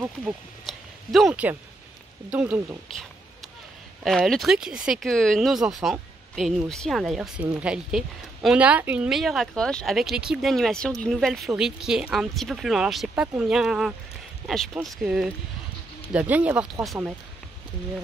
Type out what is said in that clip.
Beaucoup, beaucoup. Donc. Le truc, c'est que nos enfants, et nous aussi, hein, d'ailleurs, c'est une réalité, on a une meilleure accroche avec l'équipe d'animation du Nouvelle Floride qui est un petit peu plus loin. Alors, je sais pas combien, je pense que il doit bien y avoir 300 mètres. Et,